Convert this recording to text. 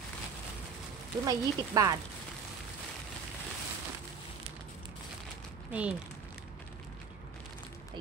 ซื้อมา20 บาท นี่